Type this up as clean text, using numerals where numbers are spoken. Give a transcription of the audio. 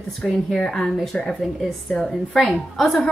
The screen here and make sure everything is still in frame. Also, her